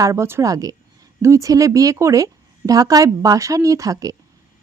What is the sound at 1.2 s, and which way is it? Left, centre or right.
A woman's voice, right.